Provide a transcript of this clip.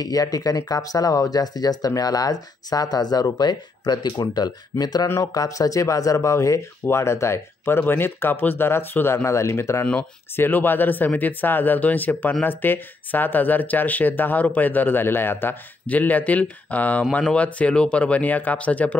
या ठिकाणी कापसाला भाव जास्तीत जास्त मिळाला आज 7,000 रुपये प्रति क्विंटल. मित्रांनो, कापसाचे बाजारभाव हे वाढत आहे. परभणीत कापूस दरात सुधारणा झाली. मित्रांनो, सेलू बाजार समितीत 6,250 ते 7,410 रुपये दर झालेला आहे. आता जिल्ह्यातील मनवत, सेलू, परभणी या कापसाच्या.